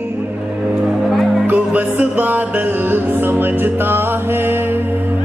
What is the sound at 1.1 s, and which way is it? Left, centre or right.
Music, centre.